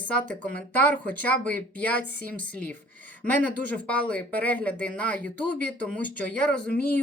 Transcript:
Писати коментар хоча б 5-7 слів. У мене дуже впали перегляди на Ютубі, тому що я розумію.